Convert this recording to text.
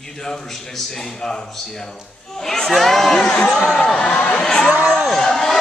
UW, or should I say Seattle? Seattle! Seattle!